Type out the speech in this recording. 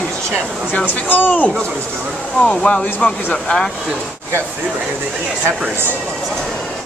He's a champ. He's got his feet. Oh! He knows what he's doing. Oh wow, these monkeys are active. You got food right here. They eat peppers.